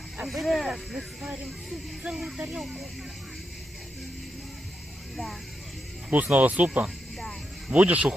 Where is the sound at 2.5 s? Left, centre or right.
Centre.